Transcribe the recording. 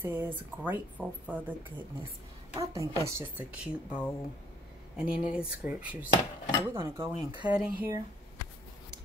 Says grateful for the goodness. I think that's just a cute bowl. And then it is scriptures. So we're going to go in and cut in here.